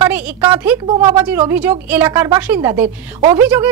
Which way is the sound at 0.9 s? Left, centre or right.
Right.